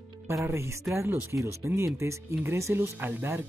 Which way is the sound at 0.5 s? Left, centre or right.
Right.